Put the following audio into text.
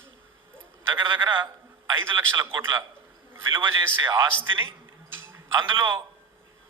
దగ్గర దగ్గర 5 లక్షల కోట్ల విలువ చేసే ఆస్తిని అందులో.